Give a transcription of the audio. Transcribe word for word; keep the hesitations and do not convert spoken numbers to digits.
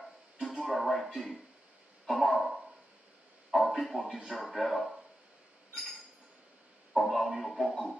To do the right thing. Tomorrow, our people deserve better. From Launiupoko.